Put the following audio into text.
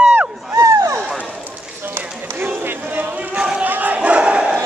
About having one person. Yeah, if you can.